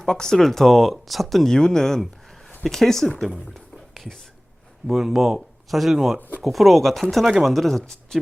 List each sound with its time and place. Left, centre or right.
0.0 s speech: centre
1.5 s speech: centre
3.5 s whispering: centre
4.9 s speech: centre
6.1 s speech: left
6.4 s speech: centre
7.3 s speech: centre
7.5 s speech: centre